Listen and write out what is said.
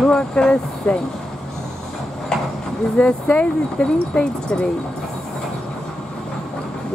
Lua crescente, 16:33.